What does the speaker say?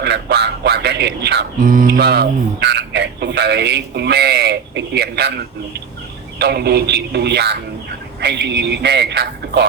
แหละกว่าจะเห็นครับ ก็นานแหละสงสัยคุณแม่ตะเคียนท่าน ต้องดูจิตดูญาณให้ดีแน่ชัดก่อน